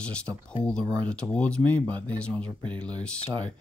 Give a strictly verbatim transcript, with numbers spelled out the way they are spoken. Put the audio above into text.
Just to pull the rotor towards me, but these ones were pretty loose, so.